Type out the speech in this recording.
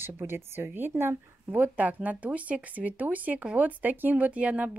Будет все видно. Вот так, Натусик, Светусик, вот с таким вот я набором.